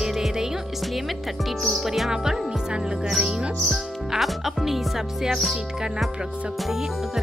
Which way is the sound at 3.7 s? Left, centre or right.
Centre.